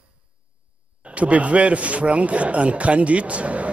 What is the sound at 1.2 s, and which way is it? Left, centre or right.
A man's voice, right.